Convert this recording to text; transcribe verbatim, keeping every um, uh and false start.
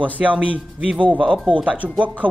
Của Xiaomi, Vivo và Oppo tại Trung Quốc không.